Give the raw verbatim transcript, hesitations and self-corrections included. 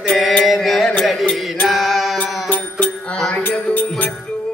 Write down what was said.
நேர்ந்தடினான். ஆயது.